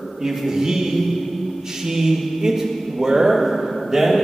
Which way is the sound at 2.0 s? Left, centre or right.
Centre.